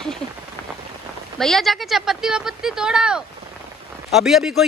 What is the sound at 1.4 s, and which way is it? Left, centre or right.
Speech, centre.